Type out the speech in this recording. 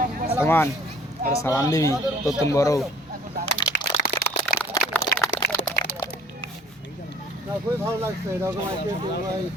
সালমান, আরে সালাম দিবি তোর বড়। খুবই ভালো লাগছে এরকম।